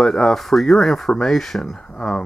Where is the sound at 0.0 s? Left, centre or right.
Centre.